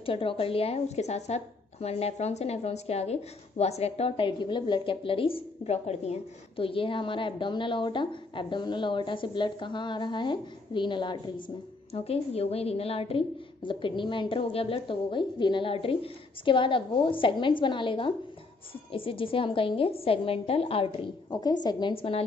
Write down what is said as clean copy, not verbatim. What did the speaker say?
Draw कर लिया है। उसके साथ साथ हमारे नेफ्रॉन्स है, नेफ्रॉन्स के आगे वास रेक्टा और peritubular blood capillaries draw कर दिए हैं। तो ये है हमारा abdominal aorta. Abdominal aorta से ब्लड कहाँ आ रहा है? रीनल आर्टरीज में। ओके, ये हो गई रीनल आर्टरी, मतलब किडनी में एंटर हो गया ब्लड तो हो गई रीनल आर्टरी। इसके बाद अब वो सेगमेंट्स बना लेगा, इसे जिसे हम कहेंगे segmental artery. Okay, segments बना।